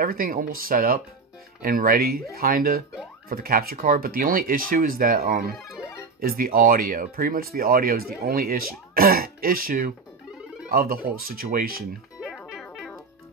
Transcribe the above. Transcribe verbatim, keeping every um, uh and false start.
Everything almost set up and ready, kinda, for the capture card, but the only issue is that, um, is the audio. Pretty much the audio is the only issue issue of the whole situation.